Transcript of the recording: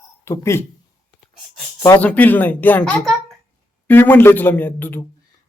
तू P. तू अजून पिल नाही, दे आणखी. पी म्हणलंय तुला मी दुधू.